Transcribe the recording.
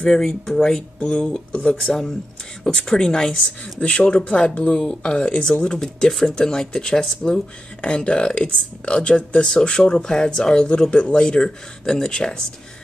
Very bright blue, looks pretty nice. The shoulder pad blue is a little bit different than like the chest blue, and it's just the shoulder pads are a little bit lighter than the chest.